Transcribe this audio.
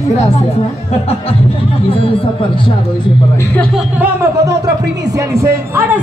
Gracias. Quizás está parchado, dice por ahí. Vamos con otra primicia, Lice. Ahora.